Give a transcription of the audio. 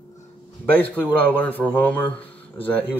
Basically, what I learned from Homer is that he was